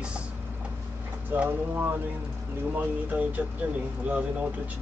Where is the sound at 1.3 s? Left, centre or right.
Right.